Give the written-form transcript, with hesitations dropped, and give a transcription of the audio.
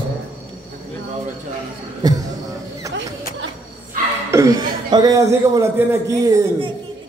Ok, así como la tiene aquí el...